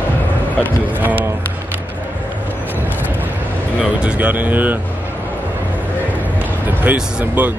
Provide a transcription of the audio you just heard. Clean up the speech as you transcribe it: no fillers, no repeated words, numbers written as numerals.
I just got in here. The Pacers and Bucks.